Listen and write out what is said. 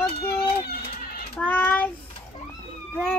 5.